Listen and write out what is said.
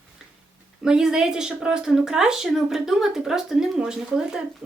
Мені здається, що просто, ну, краще, ну, придумати просто не можна. Коли ти